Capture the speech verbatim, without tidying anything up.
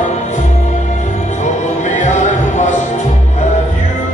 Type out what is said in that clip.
Told me I must have you.